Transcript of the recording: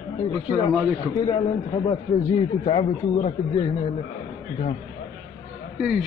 والسلام عليكم. احكي لي على الانتخابات كيف جيت وتعبت وراك جاي هنا.